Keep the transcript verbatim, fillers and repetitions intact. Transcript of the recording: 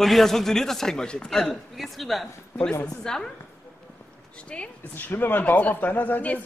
Und wie das funktioniert, das zeigen wir euch jetzt. Also, du gehst rüber. Wir müssen zusammen stehen. Ist es schlimm, wenn mein Bauch auf deiner Seite Nee, ist?